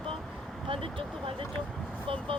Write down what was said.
반대쪽도 반대쪽. 빰빰.